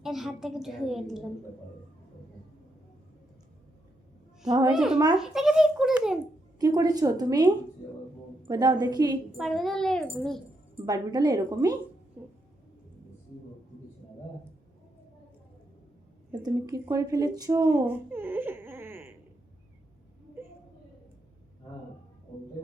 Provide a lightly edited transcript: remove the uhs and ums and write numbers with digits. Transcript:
এর হাতটাকে ধুয়ে দিলাম। ধোয়া হয়েছে তোমার? এটাকে ঠিক করে দেন। কি করেছো তুমি? কই দাও দেখি। পারবে তাহলে এরকমই। বারবি ডল এরকমই? তুমি কি করে ফেলেছো?